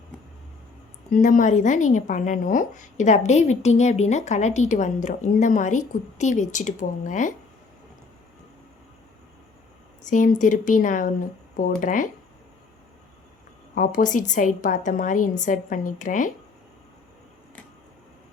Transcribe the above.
இந்த மாதிரி தான் நீங்கள் பண்ணணும். இதை அப்படியே விட்டீங்க அப்படின்னா கலட்டிட்டு வந்துடும். இந்த மாதிரி குத்தி வச்சுட்டு போங்க. சேம் திருப்பி நான் ஒன்று போடுறேன். ஆப்போசிட் சைட் பார்த்த மாதிரி இன்சர்ட் பண்ணிக்கிறேன்.